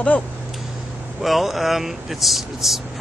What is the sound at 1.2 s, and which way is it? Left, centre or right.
Speech, centre.